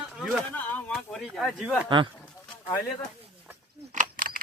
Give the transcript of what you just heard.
જીવા. હા.